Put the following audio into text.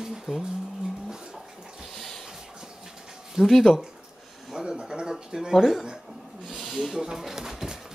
ルビード。まだなかなか来てないですね。芸長さんが。